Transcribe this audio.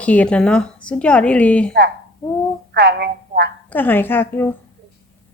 ขีดน่ะเนาะสุดยอดอีหลี ค่ะ โอ้ ค่ะแม่นค่ะ ก็หายคักอยู่